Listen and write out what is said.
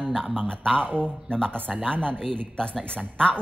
Na ang mga tao na makasalanan ay iligtas na isang tao.